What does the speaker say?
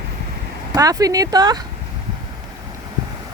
ปา finito.